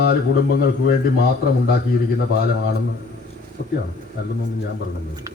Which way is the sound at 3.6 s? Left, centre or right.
Left.